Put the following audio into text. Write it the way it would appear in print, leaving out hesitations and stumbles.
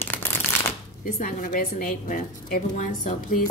This is not going to resonate with everyone, so please